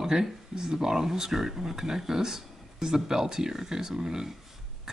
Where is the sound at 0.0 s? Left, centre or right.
Centre.